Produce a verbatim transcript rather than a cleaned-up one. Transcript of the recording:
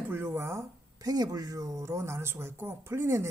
분류와 팽의 분류로 나눌 수가 있고, 플린의.